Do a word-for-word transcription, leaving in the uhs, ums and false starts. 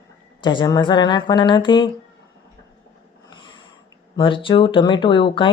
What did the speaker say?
ઝાઝા મસાલા નાખવાના નથી. મરચું, ટમેટું એવું કાંઈ.